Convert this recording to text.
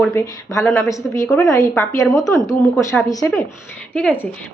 করবে, ভালো না বেশি তো বিয়ে করবে না এই পাপিয়ার মতন দুমুখো সাপ হিসেবে, ঠিক আছে।